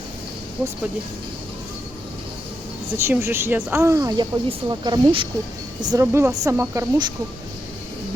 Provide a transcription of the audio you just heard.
Господи. Зачем же ж я? А, я повісила кормушку, зробила сама кормушку.